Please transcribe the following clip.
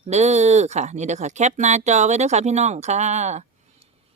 เด้อค่ะ นี่เด้อค่ะ แคปหน้าจอไว้เด้อค่ะพี่น้องค่ะ